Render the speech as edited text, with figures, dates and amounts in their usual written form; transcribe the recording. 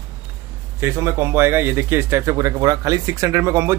600 में कॉम्बो आएगा। ये देखिए इस टाइप से पूरा का पूरा खाली 600 में कॉम्बो।